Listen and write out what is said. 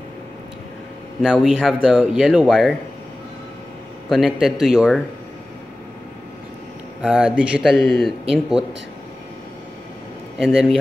Now we have the yellow wire connected to your digital input, and then we